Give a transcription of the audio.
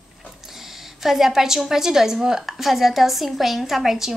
Fazer a parte 1, parte 2. Eu vou fazer até os 50, a parte 1.